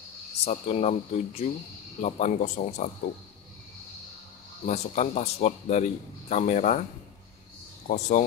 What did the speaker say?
167801. Masukkan password dari kamera.